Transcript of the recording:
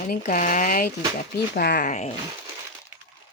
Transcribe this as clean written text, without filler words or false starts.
Galing kay Tita Pipay.